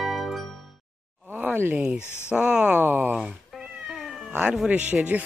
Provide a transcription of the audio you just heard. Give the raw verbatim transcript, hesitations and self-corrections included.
Olhem só! Árvore cheia de